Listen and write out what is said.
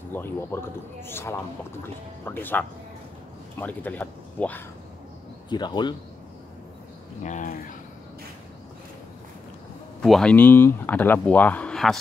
Warahmatullahi wabarakatuh. Salam waktu negeri desa. Mari kita lihat buah jirahul. Nah, buah ini adalah buah khas.